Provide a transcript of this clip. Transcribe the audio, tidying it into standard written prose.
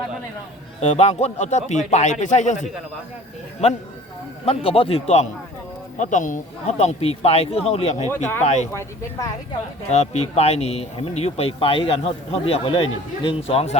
บางคนเอาแต่ปีกปลายไปใส่จังซี่ มันก็บ่ถูกต้อง เฮาต้องปีกปลาย คือเฮาเรียกให้ปีกปลาย ปีกปลายนี่ให้มันอยู่ปีกปลายคือกัน เฮาเรียกไว้เลยนี่ หนึ่ง สอง สาม